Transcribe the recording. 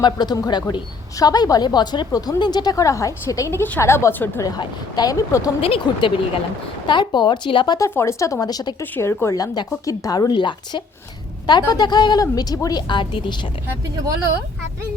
আমার প্রথম ঘোরাঘুরি। সবাই বলে বছরের প্রথম দিন যেটা করা হয় সেটাই নাকি সারা বছর ধরে হয়, তাই আমি প্রথম দিনই ঘুরতে বেরিয়ে গেলাম। তারপর চিলাপাতার ফরেস্টটা তোমাদের সাথে একটু শেয়ার করলাম, দেখো কি দারুণ লাগছে। তারপর দেখা হয়ে গেল মিঠিবুড়ি আর দিদির সাথে। হ্যাপি বলো।